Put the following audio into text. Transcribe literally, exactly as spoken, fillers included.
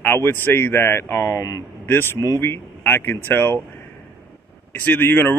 I would say that um, this movie, I can tell, it's either you're gonna